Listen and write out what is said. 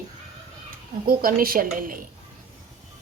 Cooker નીચે લઈ લઈએ.